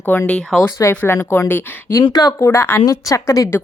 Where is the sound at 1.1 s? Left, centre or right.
Left.